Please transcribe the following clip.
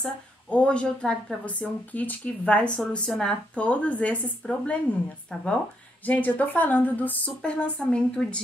Hoje eu trago para você um kit que vai solucionar todos esses probleminhas, tá bom? Gente, eu tô falando do super lançamento de